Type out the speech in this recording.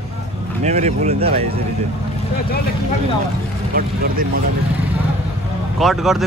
Memory full हुन्छ भाइ यसरी चाहिँ। कट गर्दै मजाले कट गर्दै।